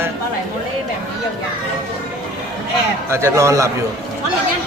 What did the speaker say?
ปลาไหลโมเล่แบบนี้ยาวๆแอบ อาจจะนอนหลับอยู่ มันเห็นยัง